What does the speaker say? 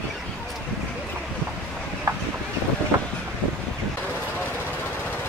(no speech)